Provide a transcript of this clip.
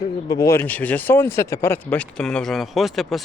Було раніше везде сонце, тепер, бачите, там воно вже воно хости.